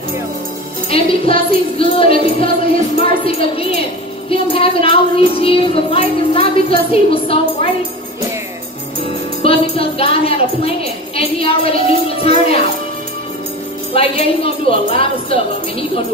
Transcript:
And because he's good and because of his mercy, again, him having all of these years of life is not because he was so great, but because God had a plan and he already knew the turnout. Like, yeah, he's going to do a lot of stuff. I mean, he's going to do